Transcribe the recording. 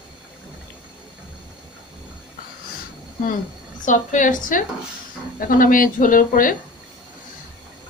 Soft হয়ে আসছে। এখন আমি ঝোলের উপরে